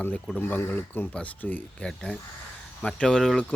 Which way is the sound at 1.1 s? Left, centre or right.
Left.